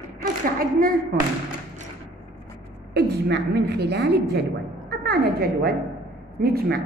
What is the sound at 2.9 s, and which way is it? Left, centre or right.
A woman's voice, right.